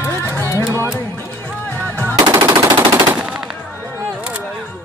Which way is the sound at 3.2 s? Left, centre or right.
Centre.